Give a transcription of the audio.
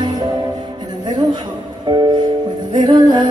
And a little hope, with a little love.